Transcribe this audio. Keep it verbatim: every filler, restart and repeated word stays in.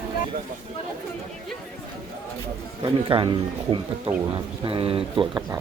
ก็มีการคุมประตูครับให้ตรวจกระเป๋า